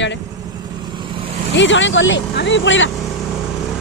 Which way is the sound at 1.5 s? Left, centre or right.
Left.